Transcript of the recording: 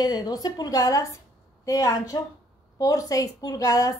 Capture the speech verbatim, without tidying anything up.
De doce pulgadas de ancho por seis pulgadas.